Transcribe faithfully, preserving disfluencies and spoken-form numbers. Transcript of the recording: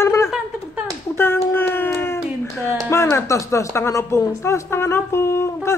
Mana? Tepuk tangan, tepuk tangan. Tepuk tangan. Pintar. Mana tos tos tangan opung? Tos tangan opung. Tos.